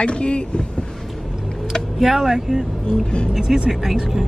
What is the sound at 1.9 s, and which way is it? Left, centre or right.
Speech, centre.